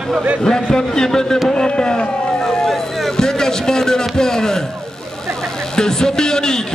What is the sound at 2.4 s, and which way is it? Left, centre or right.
Speech, centre.